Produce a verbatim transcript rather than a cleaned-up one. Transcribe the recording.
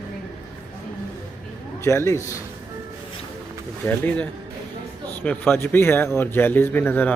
Jellies jellies है, इसमें fudge भी है और जेलीज भी नज़र आ।